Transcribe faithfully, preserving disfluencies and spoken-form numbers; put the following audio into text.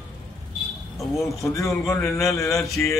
अब वो खुद ही उनको निर्णय लेना चाहिए।